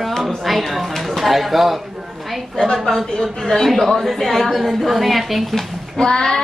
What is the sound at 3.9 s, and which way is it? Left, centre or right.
A woman's voice, centre.